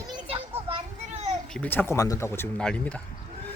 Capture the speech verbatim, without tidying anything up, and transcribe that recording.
비밀 창고 만들어요. 비밀 창고 만든다고 지금 난립니다.